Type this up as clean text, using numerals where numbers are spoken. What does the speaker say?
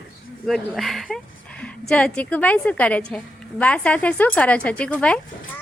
Good. જો ચીકુભાઈ શું કરે છે? બા સાથે શું કરો છો ચીકુભાઈ?